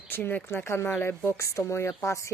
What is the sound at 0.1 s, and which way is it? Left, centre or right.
A woman's voice, left.